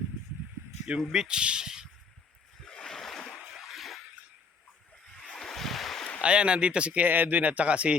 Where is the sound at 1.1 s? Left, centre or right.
Centre.